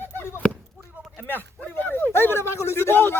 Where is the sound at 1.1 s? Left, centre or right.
Left.